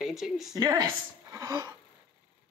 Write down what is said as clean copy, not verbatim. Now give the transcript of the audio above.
Paintings? Yes!